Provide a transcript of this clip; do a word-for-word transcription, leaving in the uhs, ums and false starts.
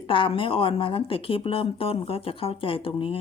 ตามแม่ออนมาตั้งแต่คลิปเริ่มต้นก็จะเข้าใจตรงนี้.